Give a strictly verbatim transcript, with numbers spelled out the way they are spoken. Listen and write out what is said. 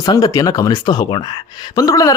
ಸಂಗತಿಯನ್ನು ಗಮನಿಸ್ತಾ ಹೋಗೋಣ ಬಂಧುಗಳೇ.